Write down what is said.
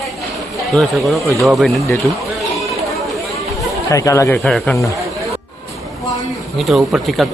જોઈ શકો છો, કોઈ જવાબ નથી દેતું. કાંઈક લાગે ખરેખર. મિત્રો, ઉપરથી કાંઈક.